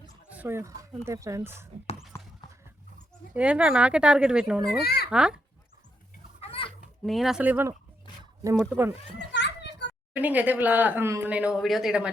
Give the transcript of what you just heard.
So అంతే friends. ఏంట్రా నాకే టార్గెట్ పెట్టినావు నువ్వు? ఆ? నేను అసలు ఇవ్వను, నేను ముట్టుకోను. ఈవినింగ్ అయితే నేను వీడియో తీయడం.